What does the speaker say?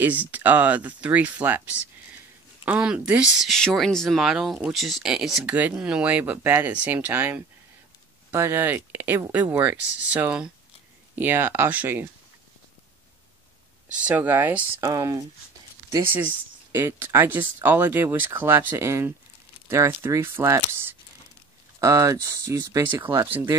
is the three flaps. This shortens the model, which is, it's good in a way, but bad at the same time. But it works. So yeah, I'll show you. So guys, this is it. All I did was collapse it in. There are three flaps. Just use basic collapsing.